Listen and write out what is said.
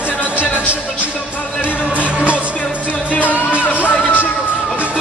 언제나 춤을 추던 발레리노 그 모습에 웃던 네 얼굴이 다 빨개지고.